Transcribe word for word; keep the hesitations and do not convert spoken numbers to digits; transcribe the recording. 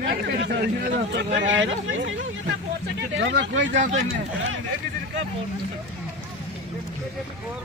जस्तो गराएर कोही जाँदैन।